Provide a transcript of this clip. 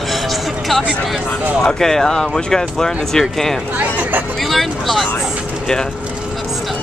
Coffee drip. Okay, what'd you guys learn this year at camp? We learned lots. Yeah. Of stuff.